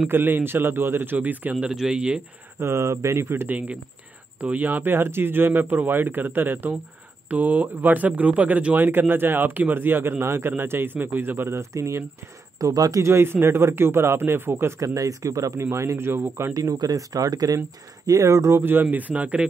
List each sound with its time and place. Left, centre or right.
0.1 s speech: right; by 2.2 s centre
2.6 s a man's voice: right
12.5 s speech: right
13.0 s a man's voice: right
14.8 s a man's voice: right
16.7 s speech: right
18.6 s speech: right